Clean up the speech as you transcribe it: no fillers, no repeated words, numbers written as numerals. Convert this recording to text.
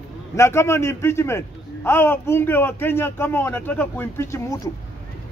Na kama ni impeachment, hawa wabunge wa Kenya kama wanataka kuimpeach mtu.